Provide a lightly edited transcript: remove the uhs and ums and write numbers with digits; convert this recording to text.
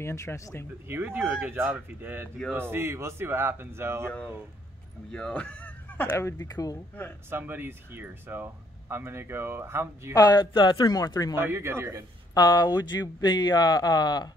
Interesting. He would do a good job if he did. Yo. We'll see. We'll see what happens though. Yo. Yo. That would be cool. Somebody's here, so I'm gonna go. How do you have? Three more. Three more. Oh, you're good. You're good. Would you be?